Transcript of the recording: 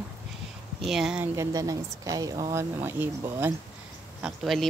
Yan, ganda ng sky, oh, may mga ibon. Actually,